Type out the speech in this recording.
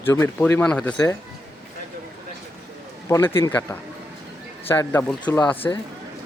জমির পরিমাণ হইতেছে 2.75 কাঠা, 4 ডাবল চুলা আছে।